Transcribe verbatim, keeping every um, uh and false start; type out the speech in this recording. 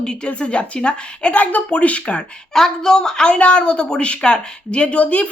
ডিটেলসে যাচ্ছি না। এটা একদম পরিষ্কার, একদম আয়নার মতো পরিষ্কার যে যদি।